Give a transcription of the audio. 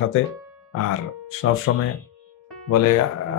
সাথে। আর সবসময় বলে।